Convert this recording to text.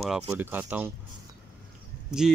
और आपको दिखाता हूँ जी।